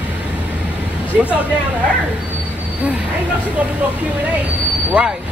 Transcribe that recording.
She's so down to earth. I ain't know she going to do no Q&A. Right.